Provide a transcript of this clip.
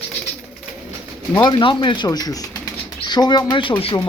Mavi ne yapmaya çalışıyorsun? Şov yapmaya çalışıyorum.